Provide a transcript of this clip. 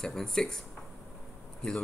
76.